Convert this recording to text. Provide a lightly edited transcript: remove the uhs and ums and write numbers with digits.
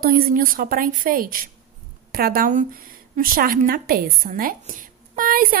Botõezinho só para enfeite, para dar um charme na peça, né? Mas é